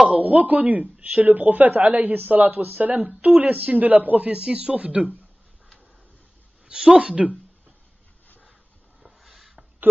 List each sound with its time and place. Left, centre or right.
0.2 s speech: right
4.4 s speech: right
4.7 s speech: right
6.7 s speech: right
9.0 s a sound: centre